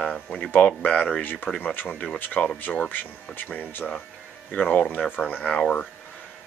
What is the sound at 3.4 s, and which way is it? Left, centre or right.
Speech, left.